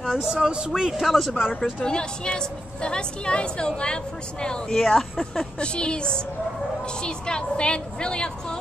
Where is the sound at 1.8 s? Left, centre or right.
Centre.